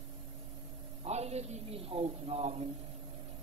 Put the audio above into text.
Alle, die ihn aufnahmen,